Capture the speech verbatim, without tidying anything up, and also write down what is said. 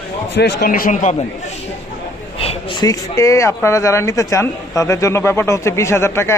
Fresh condition পাবেন। Six এ আপনারা যারা নিতে চান, তাদের জন্য ব্যাপারটা হচ্ছে বিশ হাজার টাকা।